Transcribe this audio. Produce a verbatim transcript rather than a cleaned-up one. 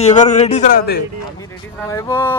रेडीच राहते.